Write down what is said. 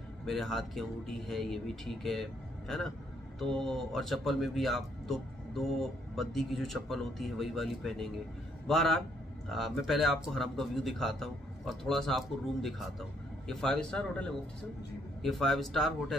मेरे हाथ की अंगूठी है ये भी ठीक है, है ना। तो और चप्पल में भी आप दो बद्दी की जो चप्पल होती है वही वाली पहनेंगे। बहरहाल मैं पहले आपको हरम का व्यू दिखाता हूँ और थोड़ा सा आपको रूम दिखाता हूँ। ये 5 स्टार होटल है मुफ्ती साहब, ये 5 स्टार होटल।